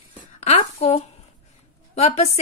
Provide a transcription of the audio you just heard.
आपको वापस से।